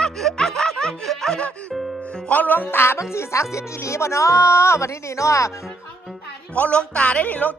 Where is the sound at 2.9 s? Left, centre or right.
Left.